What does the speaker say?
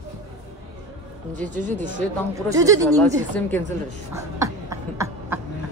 ཅོ་ཅོ་དེ་གཞས་བཏང་པུ་ར། ཅོ་ཅོ་དེ་སྙིང་རྗེ། སེམས་ཀེན་སེལ་རེད།